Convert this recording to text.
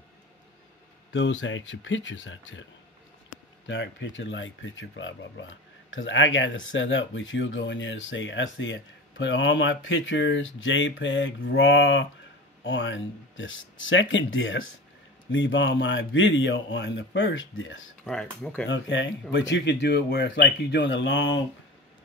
Those are actual pictures I took. Dark picture, light picture, blah, blah, blah. Because I got it set up, which you'll go in there and say, I see it. Put all my pictures, JPEG, RAW, on the second disc. Leave all my video on the first disc. Right. Okay. Okay. But you could do it where it's like you're doing a long